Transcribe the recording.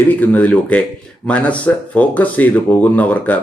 സേവിക്കുന്നതിലുമൊക്കെ മനസ്സ് ഫോക്കസ് ചെയ്തു പോകുന്നവർക്ക്.